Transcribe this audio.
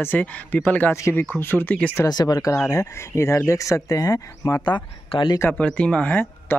से पीपल गाछ की भी खूबसूरती किस तरह से बरकरार है। इधर देख सकते हैं माता काली का प्रतिमा है। तो।